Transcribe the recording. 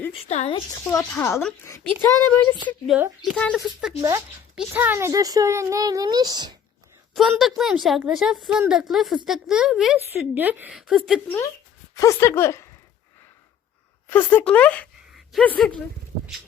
3 tane çikolata aldım. Bir tane böyle sütlü, bir tane de fıstıklı, bir tane de şöyle neylemiş? Fındıklıymış arkadaşlar. Fındıklı, fıstıklı ve sütlü. Fıstıklı, fıstıklı. Fıstıklı, fıstıklı.